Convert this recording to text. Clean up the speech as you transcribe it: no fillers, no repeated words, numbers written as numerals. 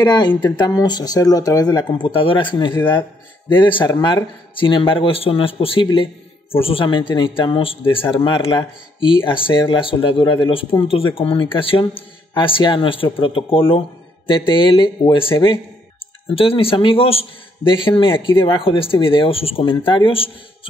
Intentamos hacerlo a través de la computadora sin necesidad de desarmar, sin embargo esto no es posible. Forzosamente necesitamos desarmarla y hacer la soldadura de los puntos de comunicación hacia nuestro protocolo TTL USB. Entonces, mis amigos, déjenme aquí debajo de este video sus comentarios.